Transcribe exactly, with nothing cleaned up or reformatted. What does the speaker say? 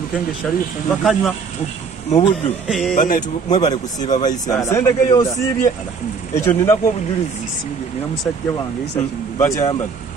Lukenge Sharifu, nva Kanywa Buddu. Mu Buddu. Bannaye, mwebale kusiiba, Bayisiraamu. Sendege yosiibye, ekyo ninako obujulizi. Nsiibye, nina musajja wange Isa Kimbugu. Batyayambala.